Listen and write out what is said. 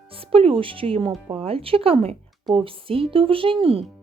Сплющуємо пальчиками по всій довжині.